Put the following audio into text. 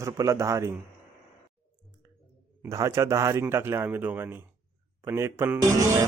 रुपयाला 10 ring. 10च्या 10 ring टाकल्या आम्ही दोघांनी, पण एक पण नाही.